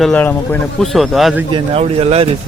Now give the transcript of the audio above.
ચલાળામાં કોઈને પૂછો તો આ જગ્યાની આવડી આ લારી છે.